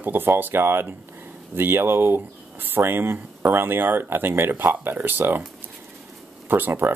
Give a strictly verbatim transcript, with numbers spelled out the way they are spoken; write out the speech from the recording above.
The False God, the yellow frame around the art, I think made it pop better, so personal preference.